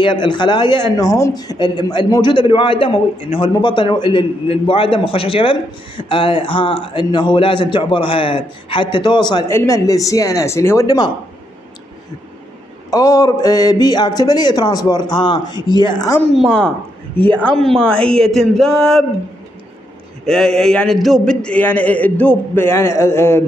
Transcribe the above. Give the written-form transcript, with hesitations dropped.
الخلايا انهم الموجودة بالوعاء الدموي، انه المبطن الوعاء الدموي، خوش شباب، ها انه لازم تعبرها حتى توصل المن؟ لل CNS اللي هو الدماغ، or be actively transport. ها يا اما هي تنذاب، يعني تذوب، يعني.